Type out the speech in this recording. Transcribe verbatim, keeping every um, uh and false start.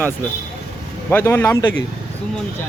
আসবে। ভাই, তোমার নামটা কি? সুমন।